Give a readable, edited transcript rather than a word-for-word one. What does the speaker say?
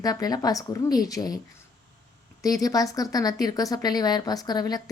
आपल्याला पास करून घ्यायची आहे. तर इथे पास करताना तिरकस आपल्याला वायर पास करावी लागते.